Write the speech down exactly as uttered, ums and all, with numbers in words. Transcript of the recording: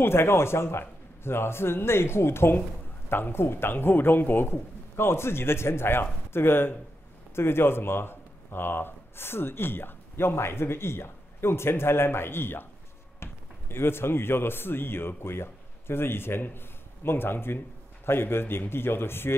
库财刚好相反，是啊，是内库通党库，党库通国库，刚好自己的钱财啊，这个这个叫什么啊？市易啊，要买这个义啊，用钱财来买义啊。有个成语叫做视义而归啊，就是以前孟尝君他有个领地叫做薛。